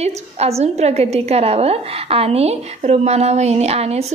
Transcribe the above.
अजून प्रगती करावं आणि रुमाना वहिनी आणि.